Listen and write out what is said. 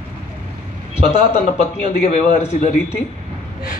ಸ್ವತಃ ತನ್ನ ಪತ್ನಿಯೊಂದಿಗೆ ವ್ಯವಹರಿಸಿದ ರೀತಿ.